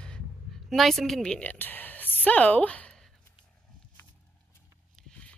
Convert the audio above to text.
Nice and convenient. So